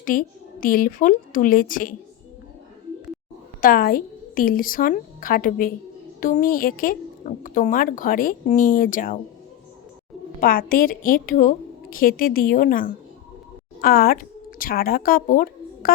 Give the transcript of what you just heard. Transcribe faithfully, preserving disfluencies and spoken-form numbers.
তিলফুল তুলেছে, তাই তিলসন খাটবে। তুমি একে তোমার ঘরে নিয়ে যাও। পাতের এঁঠো খেতে দিও না, আর ছেঁড়া কাপড়।